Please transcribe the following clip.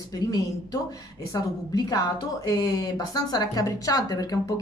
Esperimento, è stato pubblicato, è abbastanza raccapricciante perché è un